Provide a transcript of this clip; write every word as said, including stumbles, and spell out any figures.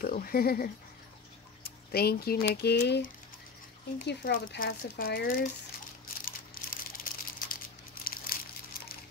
Poo. Thank you, Nikki. Thank you for all the pacifiers.